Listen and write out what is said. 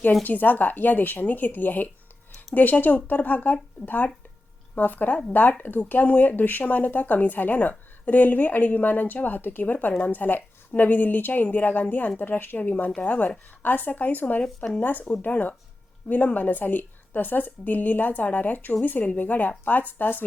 यांची जागा या देशांनी घेतली आहे. देशाच्या उत्तर भागात दाट धुक्यामुळे दृश्यमानता कमी झाल्यानं रेल्वे आणि विमानांच्या वाहतुकीवर परिणाम झालाय. नवी दिल्लीच्या इंदिरा गांधी आंतरराष्ट्रीय विमानतळावर आज सकाळी सुमारे 50 उड्डाणं विलंबानं झाली. तसंच दिल्लीला जाणाऱ्या 24 रेल्वेगाड्या 5 तास.